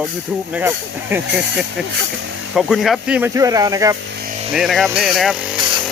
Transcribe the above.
YouTube นะครับ ขอบคุณครับที่มาช่วยเรานะครับ นี่นะครับนี่นะครับ